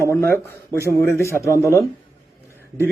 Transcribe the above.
সমন্বয়ক, বৈষম্য বিরোধী ছাত্র আন্দোলন।